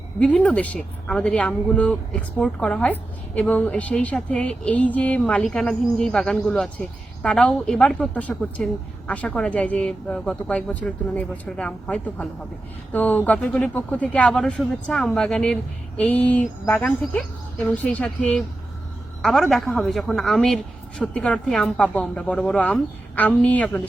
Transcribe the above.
বিভিন্ন দেশে আমাদের এই আমগুলো এক্সপোর্ট করা হয় এবং সেই সাথে এই যে মালিকানাধীন যেই বাগানগুলো আছে তারাও এবার প্রত্যাশা করছেন, আশা করা যায় যে গত কয়েক বছরের তুলনায় এবছরের আম হয়তো ভালো হবে। তো গল্পের গলির পক্ষ থেকে আবারও শুভেচ্ছা আম বাগানের এই বাগান থেকে, এবং সেই সাথে আবারও দেখা হবে যখন আমের সত্যিকার অর্থে আম পাবো আমরা, বড় বড় আম নিয়ে আপনাদের।